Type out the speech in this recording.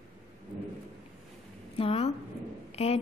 Now add